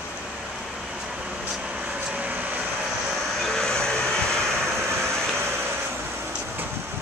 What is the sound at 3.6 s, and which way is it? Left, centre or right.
Hair dryer, centre.